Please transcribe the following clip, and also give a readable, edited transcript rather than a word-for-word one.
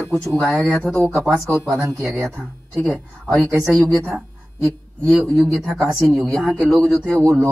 कुछ उगाया गया था तो वो कपास का उत्पादन किया गया था, ठीक है। और ये कैसा युग था? ये युग था कासीन युग। यहाँ के लोग जो थे वो